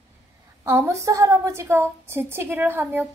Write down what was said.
아모스 할아버지가 재채기를 하며.